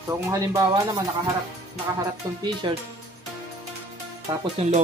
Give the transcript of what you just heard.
So kung halimbawa naman nakaharap tong t-shirt, tapos yung